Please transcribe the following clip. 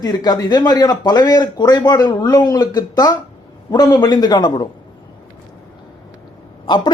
இருக்காது. இதே மாதிரியான பல்வேறு குறைபாடுகள் உள்ளவங்களுக்கு தான் உடம்பு மெலிந்து காணப்படும். அப்படி.